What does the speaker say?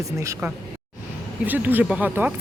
Знижка. І вже дуже багато акцій.